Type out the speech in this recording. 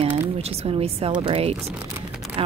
Which is when we celebrate.